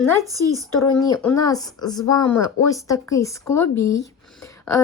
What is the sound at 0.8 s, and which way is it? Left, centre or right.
Speech, centre.